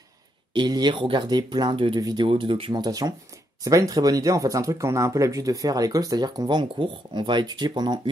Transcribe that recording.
Et lire, regarder plein de vidéos, de documentation. C'est pas une très bonne idée, en fait, c'est un truc qu'on a un peu l'habitude de faire à l'école, c'est-à-dire qu'on va en cours, on va étudier pendant